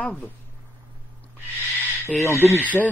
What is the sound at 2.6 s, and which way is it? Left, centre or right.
Speech, left.